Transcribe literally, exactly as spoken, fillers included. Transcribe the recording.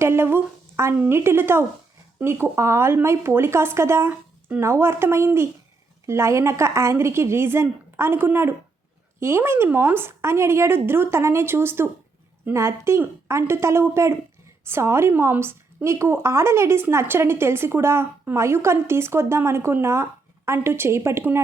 టెల్లవు, అన్నీ టెల్లుతావు. నీకు all my పోలికాస్ కదా, నవ్వు అర్థమైంది లయనక్క యాంగ్రీకి రీజన్ అనుకున్నాడు. ఏమైంది మామ్స్ అని అడిగాడు ధ్రువ్ తననే చూస్తూ. నథింగ్ అంటూ తల ఊపాడు. సారీ మామ్స్, నీకు ఆడ లేడీస్ నచ్చరని తెలిసి కూడా మయూకాని తీసుకొద్దాం అనుకున్నా అంటూ చేయి పట్టుకున్నాడు.